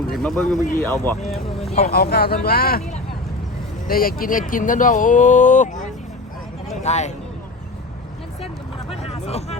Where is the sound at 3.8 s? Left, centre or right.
Left.